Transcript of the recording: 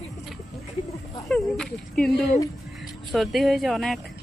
কিন্তু সর্দি হয়েছে অনেক।